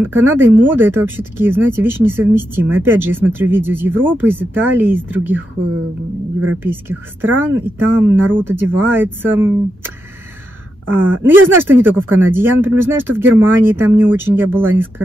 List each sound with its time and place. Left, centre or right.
0.0 s speech: centre
6.6 s speech: centre
10.9 s speech: centre